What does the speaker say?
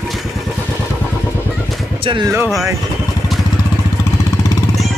चलो भाई।